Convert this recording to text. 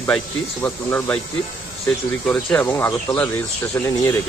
বাইকটি, super Splendor বাইকটি সে চুরি করেছে এবং আগরতলা রেল স্টেশনে নিয়ে রেখেছে।